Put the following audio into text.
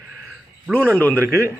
Blue நண்டு வந்திருக்கு.